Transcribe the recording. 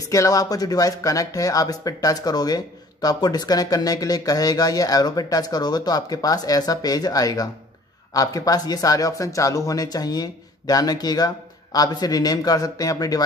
इसके अलावा आपका जो डिवाइस कनेक्ट है, आप इस पर टच करोगे तो आपको डिस्कनेक्ट करने के लिए कहेगा, या एरो पे टच करोगे तो आपके पास ऐसा पेज आएगा। आपके पास ये सारे ऑप्शन चालू होने चाहिए, ध्यान रखिएगा। आप इसे रीनेम कर सकते हैं अपने डिवाइस।